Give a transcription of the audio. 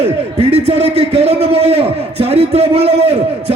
പിടിച്ചടക്കി കടന്നുപോയ ചരിത്രമുള്ളവർ.